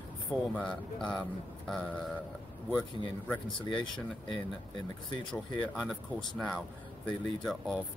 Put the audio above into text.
Former working in reconciliation in the cathedral here, and of course now the leader of